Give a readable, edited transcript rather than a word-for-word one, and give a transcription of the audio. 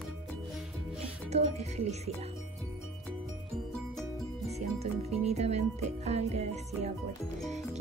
Esto es felicidad. Me siento infinitamente agradecida por que